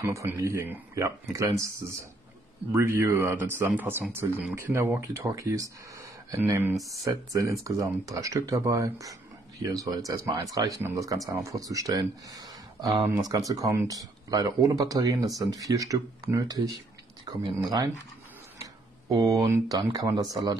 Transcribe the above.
Einmal von mir hier, ja, ein kleines Review oder eine Zusammenfassung zu diesen Kinder-Walkie-Talkies. In dem Set sind insgesamt 3 Stück dabei. Hier soll jetzt erstmal eins reichen, um das Ganze einmal vorzustellen. Das Ganze kommt leider ohne Batterien, es sind 4 Stück nötig. Die kommen hier hinten rein. Und dann kann man das allerdings